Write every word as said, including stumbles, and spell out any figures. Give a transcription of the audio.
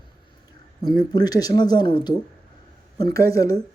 मग मी पोलीस स्टेशनलाच जाणार होतो, पण काय झालं.